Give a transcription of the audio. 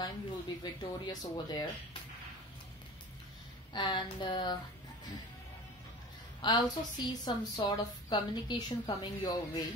You will be victorious over there. And I also see some sort of communication coming your way.